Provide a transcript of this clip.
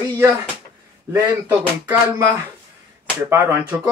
Lento, con calma, separo ancho.